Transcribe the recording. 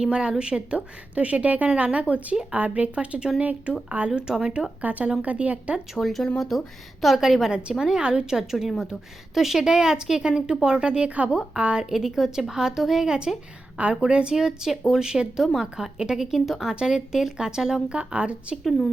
ডিম আর আলু সেদ্ধ, তো সেটা এখানে রান্না করছি। আর ব্রেকফাস্টের জন্য একটু আলু, টমেটো, কাঁচা লঙ্কা দিয়ে একটা ঝোল ঝোল মতো তরকারি বানাচ্ছি, মানে আলুর চচ্চড়ির মতো। তো সেটাই আজকে এখানে একটু পরোটা দিয়ে খাবো। আর এদিকে হচ্ছে ভাতও হয়ে গেছে। আর করেছি হচ্ছে ওল সেদ্ধ মাখা। এটাকে কিন্তু আচারের তেল, কাঁচা লঙ্কা আর হচ্ছে একটু নুন।